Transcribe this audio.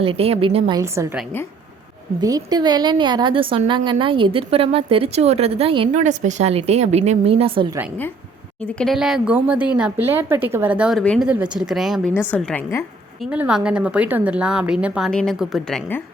அப்படின்னு மயில் சொல்கிறாங்க. வீட்டு வேலைன்னு யாராவது சொன்னாங்கன்னா எதிர்ப்புறமாக தெரிச்சு ஓடுறது தான் என்னோட ஸ்பெஷாலிட்டி அப்படின்னு மீனா சொல்கிறாங்க. இதுக்கிடையில் கோமதி, நான் பிள்ளையார்பட்டிக்கு வரதா ஒரு வேண்டுதல் வச்சுருக்கிறேன் அப்படின்னு சொல்கிறாங்க. நீங்களும் வாங்க, நம்ம போயிட்டு வந்துடலாம் அப்படின்னு பாண்டியனை கூப்பிடுறாங்க.